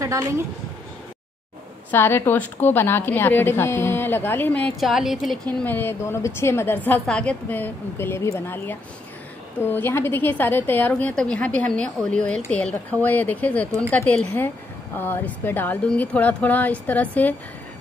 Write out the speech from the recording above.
डालेंगे। सारे टोस्ट को बना के मैं आपको दिखाती हूँ। लगा ली, मैं चार लिए थी लेकिन मेरे दोनों बच्चे मदरसा से आ गए तो मैं उनके लिए भी बना लिया। तो यहाँ पे देखिए सारे तैयार हो गए हैं। तब यहाँ पे हमने ओलिव ऑयल तेल रखा हुआ है, ये देखिए जैतून का तेल है, और इस पर डाल दूँगी थोड़ा थोड़ा इस तरह से।